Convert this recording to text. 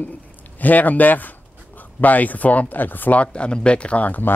Her en der bij gevormd en gevlakt en een bek eraan gemaakt.